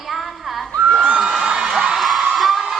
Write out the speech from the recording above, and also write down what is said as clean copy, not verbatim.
ยากค่ะ เรา